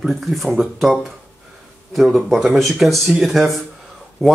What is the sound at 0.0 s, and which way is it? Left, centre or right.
Speech, centre.